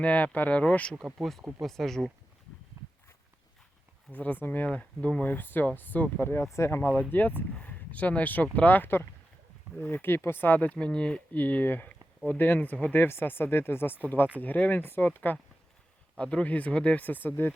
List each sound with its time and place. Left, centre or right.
0.0 s speech: left
1.2 s speech: centre
2.8 s walk: right
4.1 s speech: left
7.1 s speech: left
10.8 s speech: centre
11.3 s speech: left
16.1 s speech: centre; by 17.5 s left